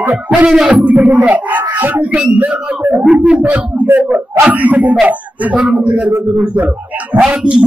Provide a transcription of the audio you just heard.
పదవి ఆశించకుండా, కనీసం ఏమాత్రం గుర్తింపు ఆశించకుండా ప్రధానమంత్రి గారు వెంట నిలిచారు. భారతీయ.